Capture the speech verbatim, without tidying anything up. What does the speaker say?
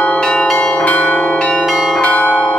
(no speech)